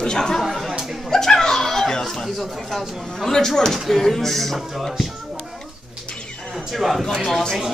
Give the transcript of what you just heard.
Yeah, that's fine. He's on 2,100. I'm gonna draw Dragoons. Got Master.